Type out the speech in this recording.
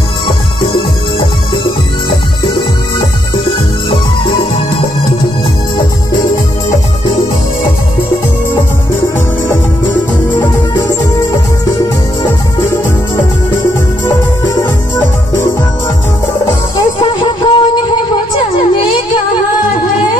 ऐसा है कौन है वो जाने कहाँ है।